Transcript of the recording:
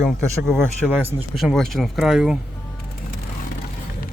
Pierwszego właściciela, jestem też pierwszym właścicielem w kraju.